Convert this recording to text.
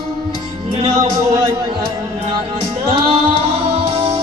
Nawad na itaw.